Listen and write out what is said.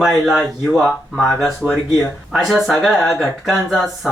महिला, युवा, मागासवर्गीय अशा सगळ्या घटकांचा.